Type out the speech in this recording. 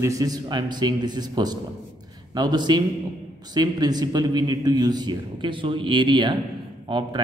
This is, I am saying this is first one. Now the same principle we need to use here. Okay, so area of